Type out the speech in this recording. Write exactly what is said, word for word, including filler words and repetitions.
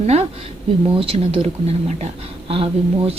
విమోచన దొరుకునమాట. ఆ విమోచన.